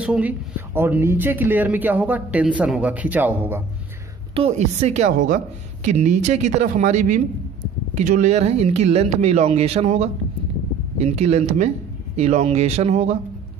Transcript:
होंगी और नीचे की लेयर में क्या होगा, टेंशन होगा, खिंचाव होगा। तो इससे क्या होगा कि नीचे की तरफ हमारी बीम की जो लेयर है इनकी लेंथ में इलोंगेशन होगा, इनकी लेंथ में इलोंगेशन होगा।